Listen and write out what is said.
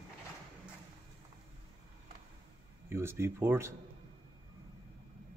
USB port.